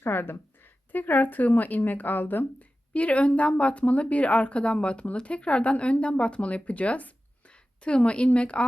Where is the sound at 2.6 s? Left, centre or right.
Left.